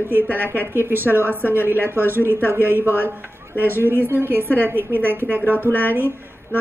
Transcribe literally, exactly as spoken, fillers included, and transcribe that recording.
Tételeket képviselő asszonnyal, illetve a zsűri tagjaival lezsűriznünk. Én szeretnék mindenkinek gratulálni.